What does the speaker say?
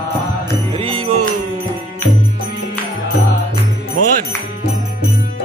Hari Bol. Mohan.